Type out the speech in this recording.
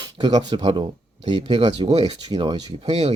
그 값을 바로 대입해가지고 x축이나 y축이 평행하게.